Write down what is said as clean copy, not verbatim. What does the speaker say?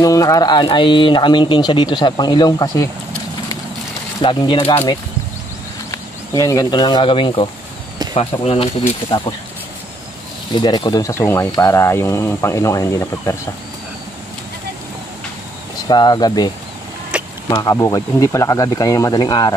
Nung nakaraan ay nakamaintain siya dito sa pangilong kasi laging ginagamit. Ngayon, ganito lang gagawin ko. Pasok ko na lang ito dito tapos didirect ko dun sa sungay para yung pangilong ay hindi na pepersa. Tapos kagabi, mga kabukid, hindi pala kagabi, kanina madaling araw.